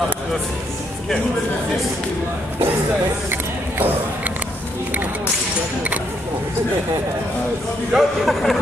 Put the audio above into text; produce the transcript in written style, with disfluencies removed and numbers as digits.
Go.